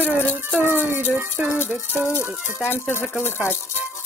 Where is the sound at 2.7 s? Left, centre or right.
Left.